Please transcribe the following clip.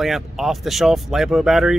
Amp off-the-shelf LiPo battery.